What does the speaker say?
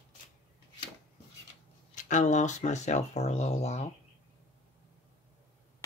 I lost myself for a little while.